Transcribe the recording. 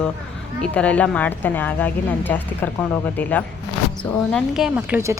ಈ ಥರ ಎಲ್ಲ ಮಾಡ್ತಾನೆ. ಹಾಗಾಗಿ ನಾನು ಜಾಸ್ತಿ ಕರ್ಕೊಂಡು ಹೋಗೋದಿಲ್ಲ. ಸೊ ನನಗೆ ಮಕ್ಳ ಜೊತೆ.